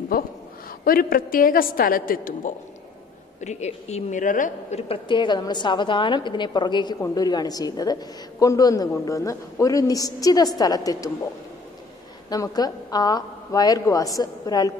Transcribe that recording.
ഒരു പ്രത്യേക സ്ഥലത്തെത്തുമ്പോൾ ഈ മിറർ ഒരു പ്രത്യേക, നമ്മൾ സാവധാനം ഇതിനെ പുറകേക്ക് കൊണ്ടുവരികയാണ് ചെയ്യുന്നത്. കൊണ്ടുവന്ന് കൊണ്ടുവന്ന് ഒരു നിശ്ചിത സ്ഥലത്തെത്തുമ്പോൾ നമുക്ക് ആ വയർ ഗ്വാസ് ഒരല്പം.